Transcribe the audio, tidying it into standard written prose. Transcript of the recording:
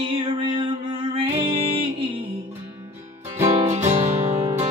Here in the rain.